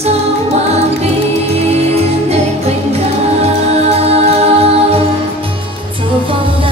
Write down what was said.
幻變的永久，就放。